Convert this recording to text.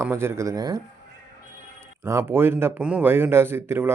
அமைஞ்சிருக்குதுங்க. நான் போயிருந்தப்பமும் வைகுண்ட திருவிழா.